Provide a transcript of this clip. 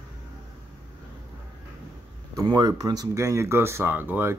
Don't worry, Prince, I'm getting your good side. Go ahead,